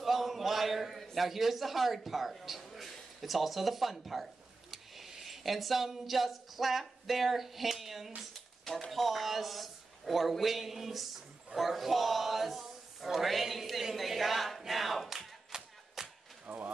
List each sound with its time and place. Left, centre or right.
0.0 s a sound: centre
1.1 s speech: centre
15.0 s clapping: centre
16.4 s speech: right